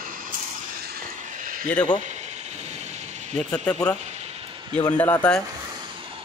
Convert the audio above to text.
ये देखो, देख सकते हैं पूरा ये बंडल आता है।